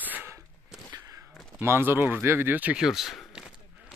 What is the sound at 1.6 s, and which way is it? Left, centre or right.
Speech, right.